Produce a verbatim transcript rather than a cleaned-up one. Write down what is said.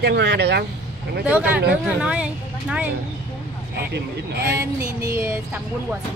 Tiếng Hoa được không? Nói Được à, được rồi, nói đi, nói đi. Em thì thì thằng quân của.